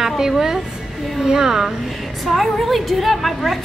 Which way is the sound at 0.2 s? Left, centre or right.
Centre.